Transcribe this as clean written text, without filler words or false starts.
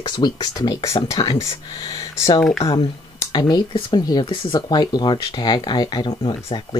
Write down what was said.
Weeks to make sometimes. So I made this one here. This is a quite large tag. I don't know exactly.